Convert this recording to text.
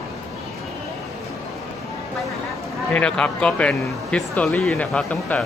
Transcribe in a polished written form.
นี่นะครับก็เป็น history นะครับตั้งแต่